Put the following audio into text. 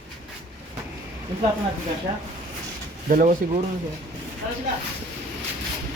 Yung plato natin kasya? Dalawa siguro na siya. Tara sila.